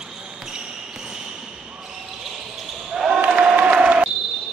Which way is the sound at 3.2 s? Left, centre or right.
Right.